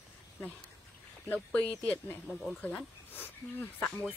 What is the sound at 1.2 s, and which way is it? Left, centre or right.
Speech, left.